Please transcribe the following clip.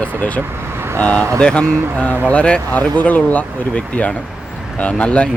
സ്വദേശം. അദ്ദേഹം വളരെ അറിവുകളുള്ള ഒരു വ്യക്തിയാണ്. നല്ല